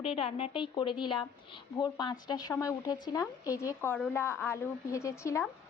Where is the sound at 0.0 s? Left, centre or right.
Left.